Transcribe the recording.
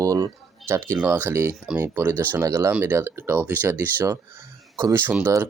চাটখিল নোয়াখালী আমি পরিদর্শনে গেলাম। এটা একটা অফিসের দৃশ্য, খুবই সুন্দর।